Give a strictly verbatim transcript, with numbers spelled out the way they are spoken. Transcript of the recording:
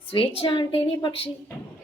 స్వేచ్ఛ అంటేనే పక్షి.